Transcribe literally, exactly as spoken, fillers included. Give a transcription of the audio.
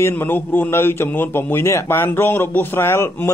មានមនុស្សរស់នៅចំនួនប្រាំមួយនាក់បានរងរបួសស្រាល។